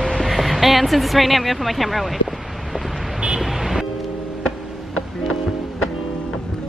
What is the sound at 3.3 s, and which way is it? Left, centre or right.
Vehicle, centre.